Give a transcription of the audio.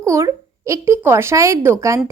কুকুর একটি কসাইয়ের দোকান।